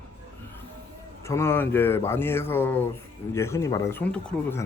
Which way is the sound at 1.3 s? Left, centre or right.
Centre.